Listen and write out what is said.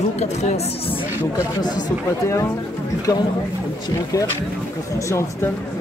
Lot 86. Donc 86 au patin, du cambre, un petit rocker, construction en titane.